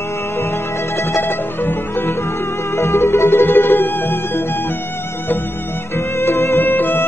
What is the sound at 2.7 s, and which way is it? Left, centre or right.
Music, left.